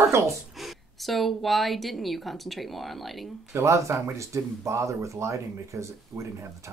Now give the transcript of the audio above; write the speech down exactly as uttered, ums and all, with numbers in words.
Circles! So why didn't you concentrate more on lighting? A lot of the time we just didn't bother with lighting because we didn't have the time.